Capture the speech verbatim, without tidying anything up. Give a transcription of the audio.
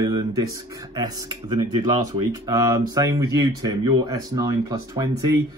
Island Disc-esque than it did last week. Um, same with you, Tim. Your S nine plus twenty.